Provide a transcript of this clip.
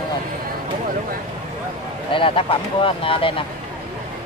Đây là tác phẩm của anh đây nè.